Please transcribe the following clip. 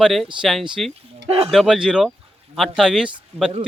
आहे 86002832.